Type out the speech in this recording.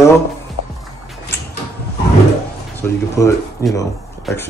So you can put, you know, extra